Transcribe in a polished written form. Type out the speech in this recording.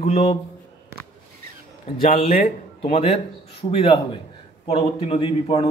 জানলে তোমাদের সুবিধা হবে। পরবর্তী নদী, বিপর।